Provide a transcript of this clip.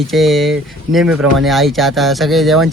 आईचे नेहमीप्रमाणे आईच्या आता सगळे देवांचे.